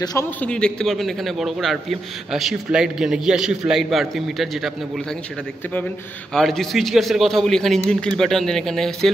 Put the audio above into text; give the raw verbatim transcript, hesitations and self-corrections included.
সমস্ত কিছু দেখতে পারবেন। এখানে বড় করে R P M shift light, gear shift light বা আরপিএম মিটার যেটা আপনি বলে থাকেন সেটা দেখতে পাবেন। আর যে সুইচ গিয়ার্সের কথা বলি, এখানে ইঞ্জিন কিল বাটন, দেন এখানে সেলফ।